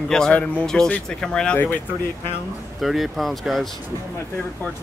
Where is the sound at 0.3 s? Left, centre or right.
Centre.